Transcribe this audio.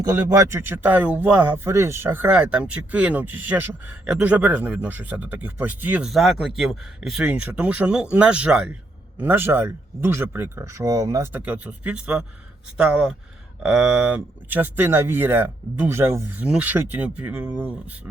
Коли бачу, читаю, увага, аферист, шахрай, там, чи кинув, чи ще що. Я дуже обережно відношуся до таких постів, закликів і все інше. Тому що, ну, на жаль, дуже прикро, що в нас таке от суспільство стало. Частина вірить дуже внушительну.